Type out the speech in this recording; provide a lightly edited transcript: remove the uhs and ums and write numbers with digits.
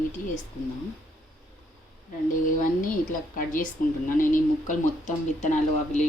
నీట్గా చేసుకుందాం. రండి, ఇవన్నీ ఇట్లా కట్ చేసుకుంటున్నాను నేను. ఈ ముక్కలు మొత్తం విత్తనాలు అవి.